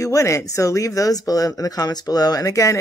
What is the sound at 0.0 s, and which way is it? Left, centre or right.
Speech, left.